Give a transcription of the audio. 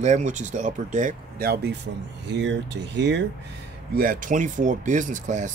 11, which is the upper deck. That'll be from here to here. You have 24 business class.